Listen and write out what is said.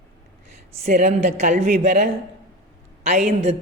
சிறந்த கல்வி பெற 5.